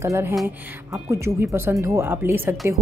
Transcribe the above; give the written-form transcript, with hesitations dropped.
Colour हैं, आपको जो भी पसंद हो आप ले सकते हो।